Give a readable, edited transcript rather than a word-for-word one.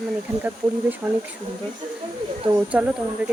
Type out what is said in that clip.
মানে এখানকার পরিবেশ অনেক সুন্দর। তো চলো তোমাদেরকে।